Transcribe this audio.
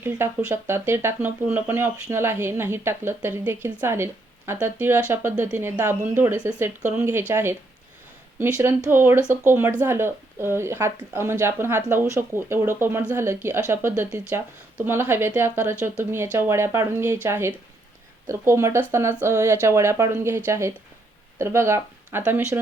टाकू शकता, ते टाकणं पूर्णपणे ऑप्शनल आहे, नाही टाकलं तरी देखील चालेल. आता तीळ अशा पद्धतीने दाबून थोडेसे सेट करून घ्यायचे आहेत. मिश्रण थोडंसं कोमट झालं, हात म्हणजे आपण हात लावू शकू एवढं कोमट झालं की अशा पद्धतीच्या तुम्हाला हव्या त्या आकाराच्या तुम्ही याच्या वड्या पाडून घ्यायच्या आहेत. तर कोमट असतानाच याच्या वड्या पाडून घ्यायच्या आहेत. तर बघा आता मिश्रण.